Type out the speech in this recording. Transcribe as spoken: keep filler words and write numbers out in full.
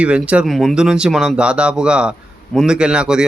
ఈ వెంచర్ ముందు నుంచి మనం దాదాపుగా ముందుకెళ్ళిన కొద్దిగా.